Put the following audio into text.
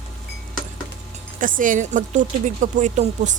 Kasi magtutubig pa po itong pusit.